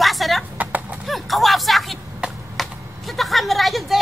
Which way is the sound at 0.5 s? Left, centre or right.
Right.